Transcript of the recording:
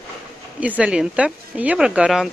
Изолента Еврогарант.